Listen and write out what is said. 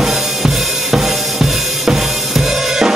(no speech)